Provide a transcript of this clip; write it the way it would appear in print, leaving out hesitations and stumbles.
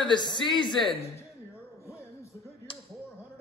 Of the season.